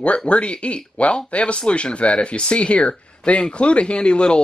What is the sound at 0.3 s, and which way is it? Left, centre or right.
Speech, left.